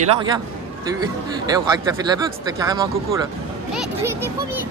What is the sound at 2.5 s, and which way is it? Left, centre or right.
Speech, centre.